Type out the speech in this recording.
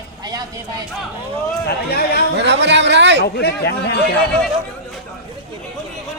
ไม่ได้ไม่ได้ไม่ได้ เขาคือแข็งแห้งแข็ง